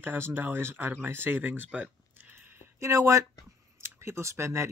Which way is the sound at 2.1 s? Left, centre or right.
Right.